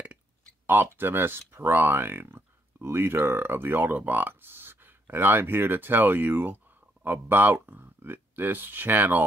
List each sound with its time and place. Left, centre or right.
0.7 s speech: right